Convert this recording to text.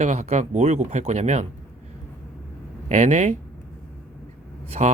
각각 뭘 곱할 거냐면 n에 4.